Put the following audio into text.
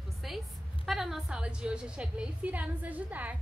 Vocês? Para a nossa aula de hoje, a tia Gleice irá nos ajudar.